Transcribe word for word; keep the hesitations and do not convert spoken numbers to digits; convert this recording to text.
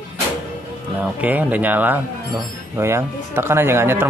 Nah, oke, udah nyala. Tuh, goyang. Tekan aja nggak nyetrum.